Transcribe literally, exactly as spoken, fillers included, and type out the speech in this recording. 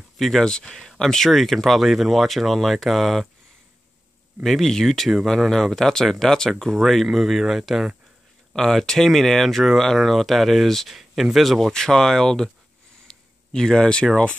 If you guys, I'm sure you can probably even watch it on like uh, maybe YouTube. I don't know, but that's a that's a great movie right there. Uh, Taming Andrew, I don't know what that is. Invisible Child. You guys here, I'll